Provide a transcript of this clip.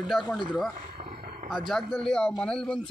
ಹಾಕೊಂಡಿದ್ರು. ಆ ಜಾಗದಲ್ಲಿ ಆ ಮನೇಲಿ ಬಂದು.